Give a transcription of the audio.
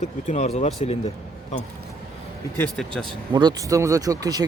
Bütün arızalar silindi. Tamam. Bir test edeceğiz şimdi. Murat ustamıza çok teşekkür.